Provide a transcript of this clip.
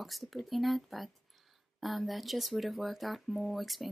To put in it, but that just would have worked out more expensive.